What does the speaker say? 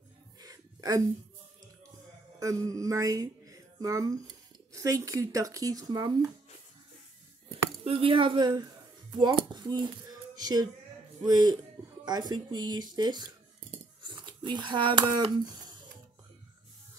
My mum. Thank you, Ducky's mum. When we have a walk, I think we use this. We have.